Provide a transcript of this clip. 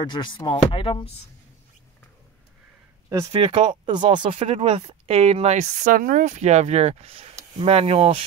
Large or small items. This vehicle is also fitted with a nice sunroof. You have your manual